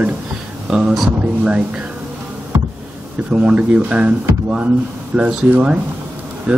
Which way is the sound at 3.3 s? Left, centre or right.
Centre.